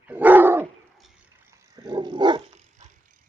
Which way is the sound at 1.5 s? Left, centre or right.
Centre.